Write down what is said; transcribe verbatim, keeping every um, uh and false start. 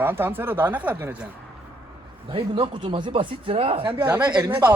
Tamam tamam Sero, daha ne kadar döneceksin? Dayı bundan kurtulması basittir ha. Sen bir Canım elimi bağ.